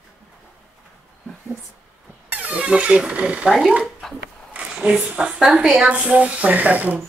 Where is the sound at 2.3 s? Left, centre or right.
Right.